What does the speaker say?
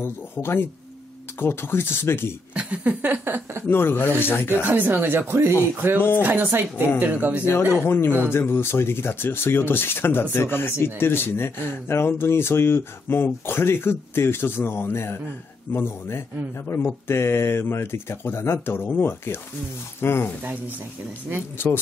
他にこう特筆すべき能力があるわけじゃないから。神様がじゃあこれでいい、これを使いなさいって言ってるのかもしれない。いや、でも本人も全部削いできたって、削ぎ落としてきたんだって言ってるしね。だから本当にそういう、もうこれでいくっていう一つのね、ものをね、やっぱり持って生まれてきた子だなって俺思うわけよ。大事にしなきゃいけないですね。そう。